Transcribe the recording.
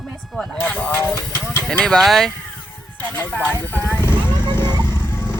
Any bye.